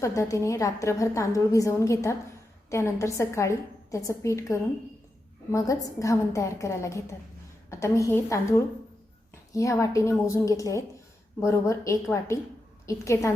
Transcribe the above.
पद्धतीने रात्रभर तांदूळ भिजवून घेतात, त्यानंतर सकाळी त्याचं पीठ करून मगच घावण तयार करायला घेतात. आता मी हे तांदूळ ह्या वाटीने मोजून घेतले आहेत, बरोबर एक वाटी इतके तांदूळ.